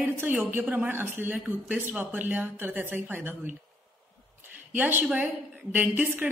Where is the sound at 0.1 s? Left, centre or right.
Right.